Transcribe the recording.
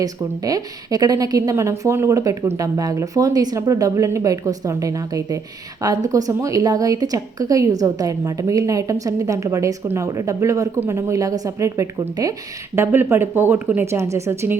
వేసుకుంటే ఎక్కడైనా కింద మనం ఫోన్లు కూడా పెట్టుకుంటాం బ్యాగ్లో, ఫోన్ తీసినప్పుడు డబ్బులన్నీ బయటకు వస్తూ ఉంటాయి నాకైతే. అందుకోసము ఇలాగ అయితే చక్కగా యూజ్ అవుతాయి అన్నమాట. మిగిలిన ఐటమ్స్ అన్నీ దాంట్లో పడేసుకున్నా కూడా డబ్బుల వరకు మనము ఇలాగ సపరేట్ పెట్టుకుంటే డబ్బులు పోగొట్టుకునే ఛాన్సెస్ చినిగి.